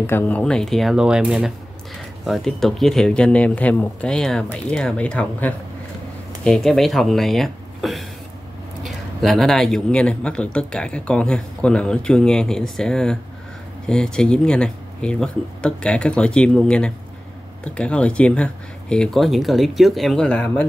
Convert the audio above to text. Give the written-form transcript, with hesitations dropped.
Cần mẫu này thì alo em nha nè. Rồi tiếp tục giới thiệu cho anh em thêm một cái bẫy thòng ha. Thì cái bẫy thòng này á là nó đa dụng nha nè, bắt được tất cả các con ha. Con nào nó chui ngang thì nó sẽ dính nha nè. Thì bắt tất cả các loại chim luôn nha nè, tất cả các loại chim ha. Thì có những clip trước em có làm á.